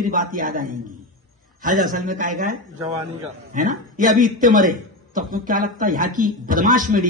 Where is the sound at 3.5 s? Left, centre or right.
Right.